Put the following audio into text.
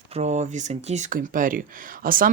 Про Візантійську імперію. А саме.